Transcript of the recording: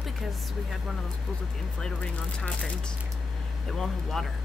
Because we had one of those pools with the inflator ring on top and it won't hold water.